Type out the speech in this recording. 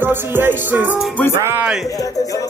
Negotiations. We Right.